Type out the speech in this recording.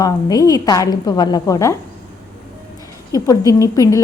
ఉంది ఈ తాలింపు వల్ల కూడా. ఇప్పుడు దీన్ని పిండిలో.